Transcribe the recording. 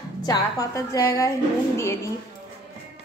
চা পাতার জায়গায় নুন দিয়ে দিই।